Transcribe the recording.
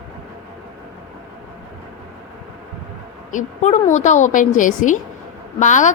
ఇప్పుడు మూత ఓపెన్ చేసి బాగా